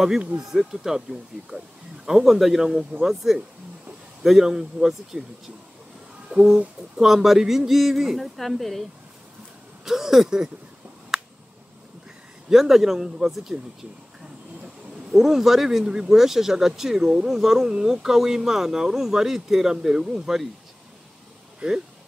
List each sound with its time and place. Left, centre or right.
0.4 s speech: centre
1.5 s speech: right
2.0 s speech: centre
6.3 s speech: centre
9.8 s speech: centre
12.4 s speech: centre
15.0 s speech: centre
21.6 s speech: centre